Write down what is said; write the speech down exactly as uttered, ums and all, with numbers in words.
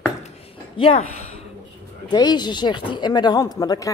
Ja, deze zegt hij, en met de hand, maar dat krijg